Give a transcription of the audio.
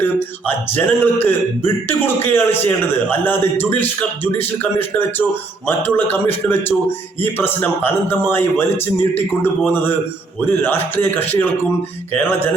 ആ ജനങ്ങൾക്ക് വിട്ടുകൊടുക്കുകയാണ് ചെയ്യേണ്ടത്. അല്ലാതെ ജുഡീഷ്യൽ കമ്മീഷനെ വെച്ചോ മറ്റുള്ള കമ്മീഷനെ വെച്ചോ ഈ പ്രശ്നം അനന്തമായി വലിച്ചു നീട്ടിക്കൊണ്ടുപോകുന്നത് ഒരു രാഷ്ട്രീയ കക്ഷികൾക്കും കേരള.